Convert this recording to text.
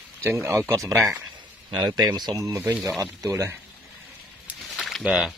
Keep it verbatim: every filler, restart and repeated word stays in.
អញ្ចឹងឲ្យគាត់សម្រាកឥឡូវទេមកសុំមកវិញក៏អត់ទទួលដែរបាទ។